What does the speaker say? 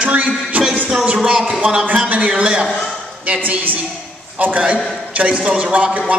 Tree. Chase throws a rock at one of them. How many are left? That's easy. Okay. Chase throws a rock at one.